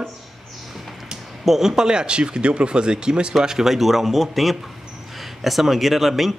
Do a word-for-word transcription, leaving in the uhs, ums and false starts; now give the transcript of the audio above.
Bom, um paliativo que deu pra eu fazer aqui, mas que eu acho que vai durar um bom tempo. Essa mangueira ela é bem